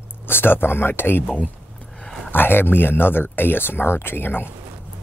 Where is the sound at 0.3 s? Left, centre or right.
Left.